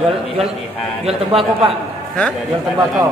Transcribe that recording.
Jual tembakau, Pak. Hah? Jual tembakau.